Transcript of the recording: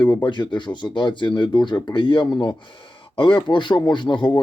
Ви бачите, що ситуація не дуже приємна. Але про що можна говорити?